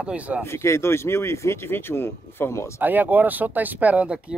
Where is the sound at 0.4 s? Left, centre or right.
Left.